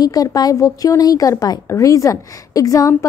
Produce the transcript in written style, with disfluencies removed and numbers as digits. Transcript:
कर पाए, वो क्यों नहीं कर पाए, रीज़न। एग्जाम्पल।